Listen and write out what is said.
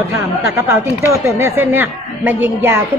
ทำแต่กระเป๋าจิงโจ้ตัวเนี้ยเส้นเนี้ยมันยิงยาวขึ้น